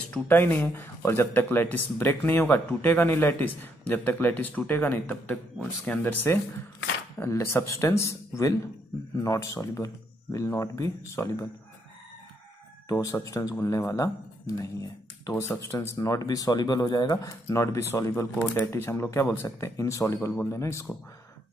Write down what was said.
टूटा ही नहीं है, और जब तक लैटिस ब्रेक नहीं होगा, टूटेगा नहीं लैटिस, जब तक लैटिस टूटेगा नहीं तब तक उसके अंदर से substance will not soluble, will not be soluble, तो सब्सटेंस घुलने वाला नहीं है, तो substance not be soluble हो जाएगा। Not be soluble को that is हम लोग क्या बोल सकते हैं, इनसॉल्युबल बोल देना इसको।